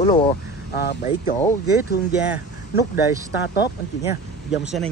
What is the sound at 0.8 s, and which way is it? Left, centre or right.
Speech, left.